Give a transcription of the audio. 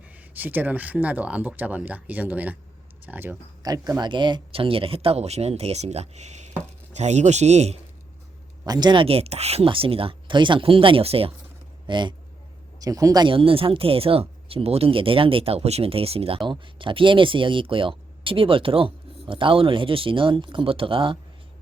실제로는 하나도 안 복잡합니다. 이 정도면은. 자, 아주 깔끔하게 정리를 했다고 보시면 되겠습니다. 자, 이곳이 완전하게 딱 맞습니다. 더 이상 공간이 없어요. 예. 지금 공간이 없는 상태에서 지금 모든 게 내장되어 있다고 보시면 되겠습니다. 자, BMS 여기 있고요. 12V로 다운을 해줄 수 있는 컨버터가.